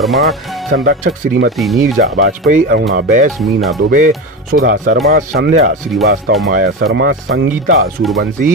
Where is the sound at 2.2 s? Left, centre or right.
Right.